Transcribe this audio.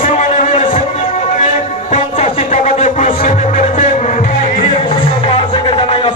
মুসলমানের হলে সন্তুষ্ট হয়ে 50টি টাকা দিয়ে পুরস্কৃত করেছে। তাই মহাশয়কে জানাই।